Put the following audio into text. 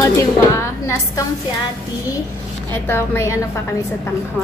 O, diba? Na-scam si ate. Ito, may ano pa kami sa tanghon.